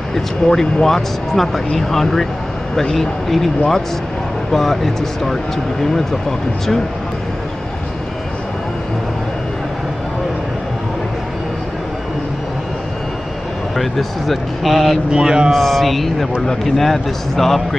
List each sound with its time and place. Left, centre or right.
0.1 s speech: centre
13.7 s speech: centre
15.0 s speech: right
15.5 s speech: centre